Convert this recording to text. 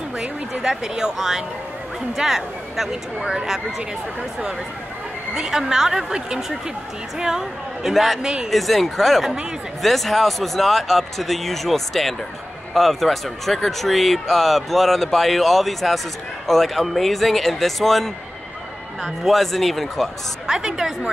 We did that video on Condemned that we toured at Virginia's for Coaster Lovers. The amount of like intricate detail in that maze is incredible. Amazing. This house was not up to the usual standard of the rest of them. Trick or Treat, Blood on the Bayou, all these houses are like amazing, and this one wasn't even close. I think there's more.